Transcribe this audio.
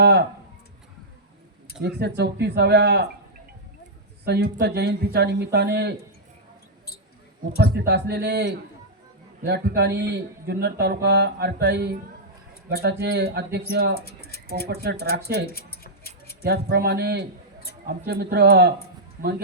134व्या संयुक्त जयंतीच्या निमित्ताने उपस्थित असलेले या ठिकाणी जुन्नर तालुका RPI गटाचे अध्यक्ष पोपटशेठ राक्षे, त्याचप्रमाणे आमचे मित्र.